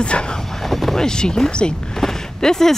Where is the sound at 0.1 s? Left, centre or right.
Left.